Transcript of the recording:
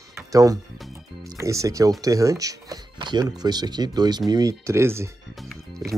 Então, esse aqui é o Terrante. Que ano que foi isso aqui? 2013.